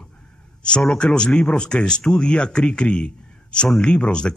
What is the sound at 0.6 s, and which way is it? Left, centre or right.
Speech, left.